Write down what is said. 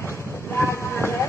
Rajnagar.